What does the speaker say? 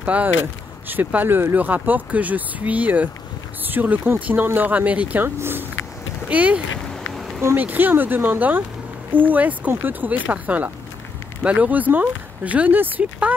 Je fais pas le rapport que je suis sur le continent nord-américain. Et on m'écrit en me demandant où est-ce qu'on peut trouver ce parfum-là. Malheureusement, je ne suis pas